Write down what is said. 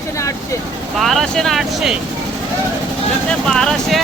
800. 1200 ना 800. तर ते 1200.